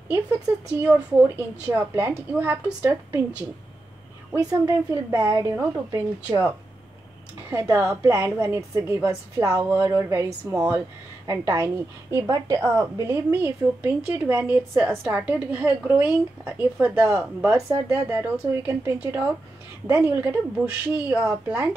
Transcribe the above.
If it's a 3 or 4 inch plant, you have to start pinching. We sometimes feel bad, to pinch the plant when it's give us flower or very small and tiny. But believe me, if you pinch it when it's started growing, if the buds are there, that also you can pinch it out, then you will get a bushy plant.